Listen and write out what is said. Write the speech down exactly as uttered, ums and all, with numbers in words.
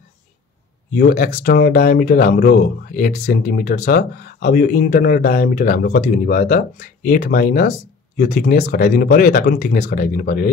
यो external diameter हाम्रो eight centimetre छ। अब यो इन्टरनल डायमिटर हाम्रो कति हुने भयो त? एट माइनस यो थिकनेस घटाइदिनु पर्यो, यताको पनि थिकनेस घटाइदिनु पर्यो है।